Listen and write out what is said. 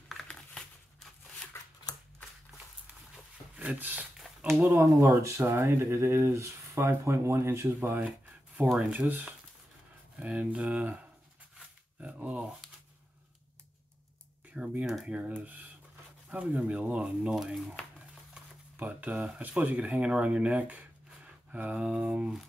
It's a little on the large side. It is 5.1 inches by 4 inches. And that little carabiner here is probably going to be a little annoying. But I suppose you could hang it around your neck.